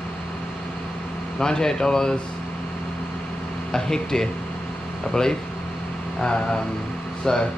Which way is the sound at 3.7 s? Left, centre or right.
Centre.